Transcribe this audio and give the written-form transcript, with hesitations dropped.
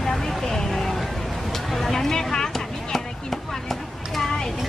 แล้วไม่แก่ งั้นแม่ค้าสั่งไม่แก่เลยกินทุกวันเลยนะ ใช่